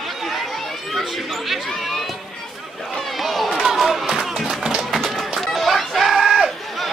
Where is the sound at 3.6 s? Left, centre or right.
Centre.